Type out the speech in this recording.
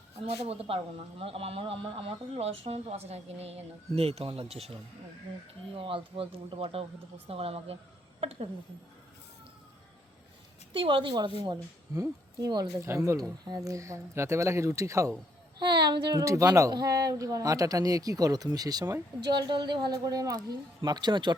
আমি কথা বলতে পারবো না। আমার আমার আমার আমার তো লজ্জা তো আছে নাকি নেই না? নেই তোমার লজ্জা শরম। একদম কি আলতু ফালতু উল্টো পাল্টা হয়তো প্রশ্ন করে আমাকে, পট করে মুখে। তুই বলো, তুই বলো, তুমি বলো। হুম। তুমি বলো দেখি। আমি বলবো? হ্যাঁ, তুমি বলো। রাতের বেলা কি রুটি খাও? হ্যাঁ, আমি তো রুটি বানাও? হ্যাঁ, রুটি বানাই। আটাটা নিয়ে কি করো তুমি সেই সময়? জল টল দিয়ে ভালো করে মাখি। মাখছো না? চট।